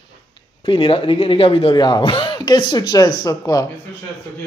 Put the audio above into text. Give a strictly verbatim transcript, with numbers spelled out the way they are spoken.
Quindi ricapitoliamo. Che è successo qua? Che è successo? Che